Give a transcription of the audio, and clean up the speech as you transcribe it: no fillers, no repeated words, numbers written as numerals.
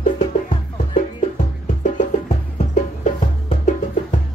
(no speech)